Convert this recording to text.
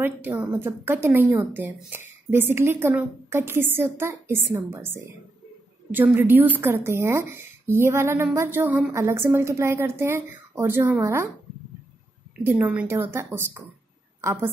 मतलब कट नहीं होते हैं। बेसिकली कट किससे होता है, इस नंबर से जो हम रिड्यूस करते हैं, ये वाला नंबर जो हम अलग से मल्टीप्लाई करते हैं और जो हमारा डिनोमिनेटर होता है उसको आपस।